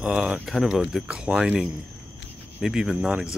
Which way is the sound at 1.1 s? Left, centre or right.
Centre.